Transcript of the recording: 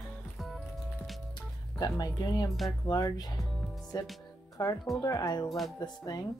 Got my Dooney & Bourke large zip card holder. I love this thing.